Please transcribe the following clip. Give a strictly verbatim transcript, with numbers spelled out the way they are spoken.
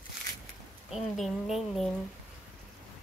Ding, ding, ding, ding.